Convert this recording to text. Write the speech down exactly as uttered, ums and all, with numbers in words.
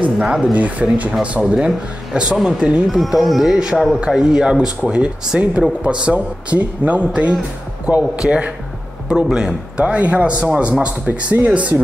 Nada de diferente em relação ao dreno, é só manter limpo, então deixa a água cair, a água escorrer, sem preocupação, que não tem qualquer problema, tá? Em relação às mastopexias, cirurgias,